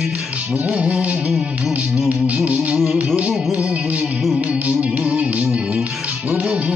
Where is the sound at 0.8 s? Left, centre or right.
Right.